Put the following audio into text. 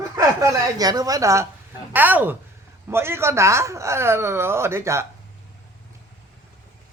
อะไรไอ้แหงนเข้าไปนะเอ้า หมออีก่อนนะเดี๋ยวจะ